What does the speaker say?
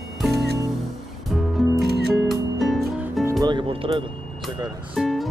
Σε βάλα και πορτρέτο, τσέκαρε.